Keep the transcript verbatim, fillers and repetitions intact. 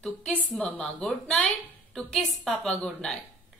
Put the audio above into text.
To kiss mama good night, to kiss papa good night.